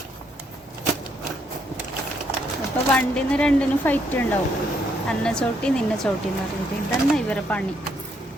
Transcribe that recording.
അപ്പോൾ വണ്ടിന്ന് രണ്ടിനും ഫൈറ്റ് ഉണ്ടാവും, അന്നെ ചോട്ടി നിന്നെ ചോട്ടി എന്ന് പറഞ്ഞിട്ട്. ഇതന്നെ ഇവരെ പണി.